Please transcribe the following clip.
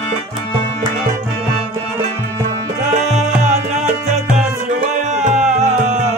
دا لار ته داسې وایه.